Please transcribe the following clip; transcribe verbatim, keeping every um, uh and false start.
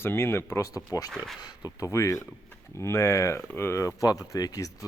Заміни просто поштою. Тобто ви не е, платите якісь.